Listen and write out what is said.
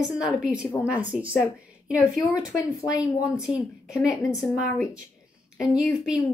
Isn't that a beautiful message? So, you know, if you're a twin flame wanting commitments and marriage, and you've been